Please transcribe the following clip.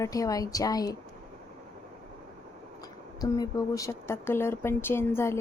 ठेवायचे आहे. तुम्ही बघू शकता, कलर पण चेंज झाले.